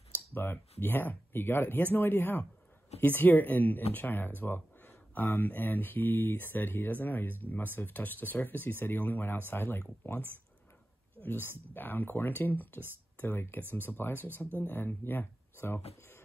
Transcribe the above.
But yeah, he got it. He has no idea how. He's here in China as well. And he said he doesn't know. He must have touched the surface. He said he only went outside like once, just on quarantine, just to like get some supplies or something. And yeah, so.